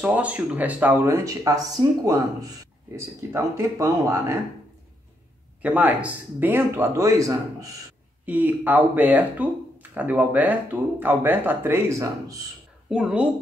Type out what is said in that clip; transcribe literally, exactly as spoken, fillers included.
Sócio do restaurante há cinco anos. Esse aqui está um tempão lá, né? O que mais? Bento há dois anos. E Alberto, cadê o Alberto? Alberto há três anos. O